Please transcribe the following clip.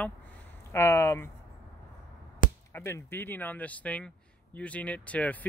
I've been beating on this thing, using it to